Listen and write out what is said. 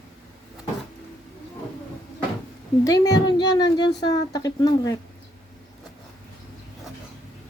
Hindi, meron dyan. Nandyan sa takip ng rep.